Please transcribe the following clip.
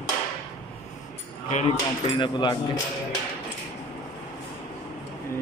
کیہڑی کمپنی دا پلگ اے۔